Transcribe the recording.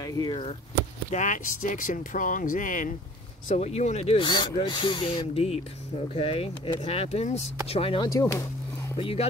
Right here, that sticks and prongs in. So what you want to do is not go too damn deep, okay? It happens. Try not to, but you got